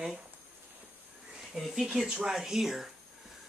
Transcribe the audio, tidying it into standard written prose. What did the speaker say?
Okay? And if he gets right here,